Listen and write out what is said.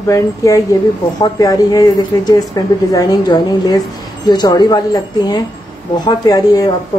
Brand की है, ये भी बहुत प्यारी है। ये देख लीजिए, इसमें भी designing joining less जो चौड़ी वाली लगती हैं, बहुत प्यारी है। आपको।